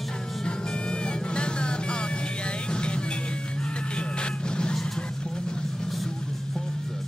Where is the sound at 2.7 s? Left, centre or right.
Left.